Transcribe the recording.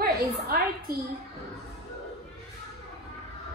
Where is Artie?